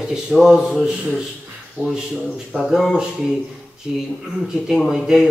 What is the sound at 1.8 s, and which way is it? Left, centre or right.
Speech, right.